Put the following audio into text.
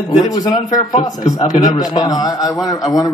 That it was an unfair process. Can I respond? No, I want to.